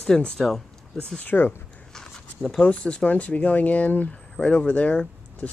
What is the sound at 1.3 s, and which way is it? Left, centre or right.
Speech, left.